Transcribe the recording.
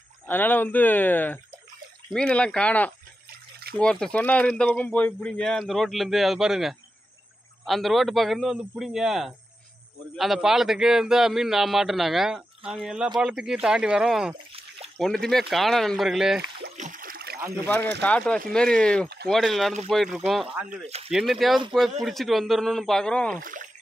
அதனால் வந்து மீனெல்லாம் காணோம். இங்கே ஒருத்தர் சொன்னார், இந்த பக்கம் போய் பிடிங்க அந்த ரோட்லேருந்து, அது பாருங்க அந்த ரோட்டு பக்கம் இருந்து வந்து பிடிங்க, அந்த பாலத்துக்கு இருந்து மீன் நான் மாட்டுனாங்க. நாங்கள் எல்லா பாலத்துக்கையும் தாண்டி வரோம், ஒன்றுத்தையுமே காணோம் நண்பர்களே. அங்கே பாருங்கள், காட்டுவாசி மாரி ஓடையில் நடந்து போயிட்டுருக்கோம். என்னத்தையாவது போய் பிடிச்சிட்டு வந்துடணும்னு பார்க்குறோம்.